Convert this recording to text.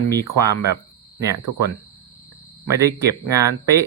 มีความแบบเนี่ยทุกคน ไม่ได้เก็บงานเป๊ะ